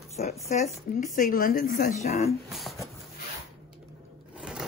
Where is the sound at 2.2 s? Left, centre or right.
Centre.